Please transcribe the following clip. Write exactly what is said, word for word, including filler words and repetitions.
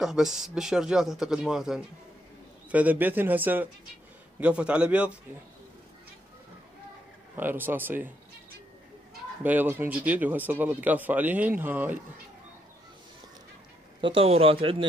بس بالشرجات أعتقد ماتن، فذبيتهن هسه قفت على بيض. هاي رصاصية بيضت من جديد وهسه ظلت قافة عليهن. هاي تطورات عندنا.